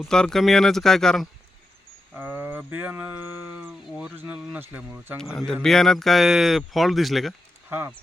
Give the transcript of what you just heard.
उतार कमी येण्याचं काय कारण? बियाणं ओरिजिनल नसल्यामुळं, चांगलं आणि त्या बियाणं. बियाण्यात काय फॉल्ट दिसले का? हां.